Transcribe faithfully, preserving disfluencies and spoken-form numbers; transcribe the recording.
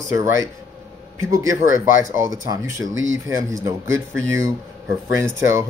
Right? People give her advice all the time. You should leave him. He's no good for you. Her friends tell